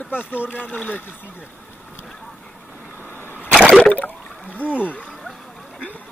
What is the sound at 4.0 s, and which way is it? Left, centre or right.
Water, left.